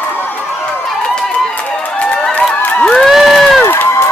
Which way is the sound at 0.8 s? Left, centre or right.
Centre.